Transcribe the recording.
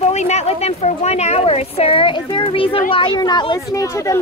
Only met with them for 1 hour, sir. Is there a reason why you're not listening to them?